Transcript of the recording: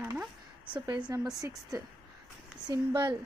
So page number 6th symbol.